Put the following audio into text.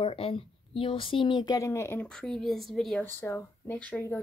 And you'll see me getting it in a previous video, so make sure you go